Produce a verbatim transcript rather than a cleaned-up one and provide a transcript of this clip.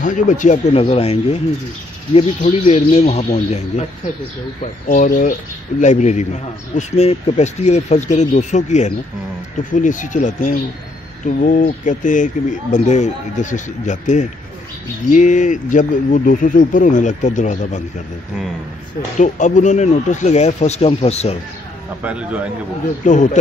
हाँ, जो बच्चे आपको नज़र आएंगे, ये भी थोड़ी देर में वहाँ पहुँच जाएंगे। अच्छा अच्छा अच्छा, ऊपर। और लाइब्रेरी में। हाँ, हाँ। उसमें कैपेसिटी अगर फ़र्ज़ करें दो सौ की है ना, तो फुल ए सी चलाते हैं वो। तो वो कहते हैं कि भी बंदे इधर से जाते हैं, ये जब वो दो सौ से ऊपर होने लगता है, दरवाज़ा बंद कर देते हैं। तो अब उन्होंने नोटिस लगाया, first come first serve. हाँ, पहले जो आएंगे वो। तो होता।